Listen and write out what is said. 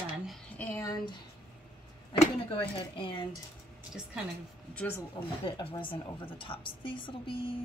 Done. And I'm going to go ahead and just kind of drizzle a little bit of resin over the tops of these little beads.